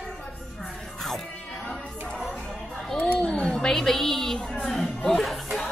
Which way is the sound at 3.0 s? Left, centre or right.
Left.